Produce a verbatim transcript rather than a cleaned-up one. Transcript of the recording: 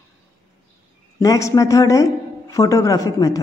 Next method है photographic method.